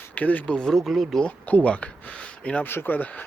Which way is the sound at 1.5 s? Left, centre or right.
Left.